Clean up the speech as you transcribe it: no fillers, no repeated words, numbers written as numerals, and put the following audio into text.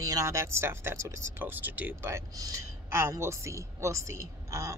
And all that stuff. That's what it's supposed to do, but we'll see. We'll see.